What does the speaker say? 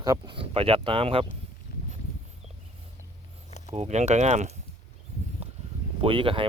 ครับ ประหยัดน้ำครับ ปลูกหยังก็งาม ปุ๋ยก็ให้